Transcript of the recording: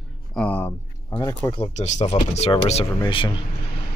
I'm gonna quick look this stuff up in service information.